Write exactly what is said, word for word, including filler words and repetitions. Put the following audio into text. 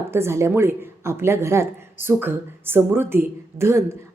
झाल्यामुळे आपल्या घरात सुख, समृद्धी, धन.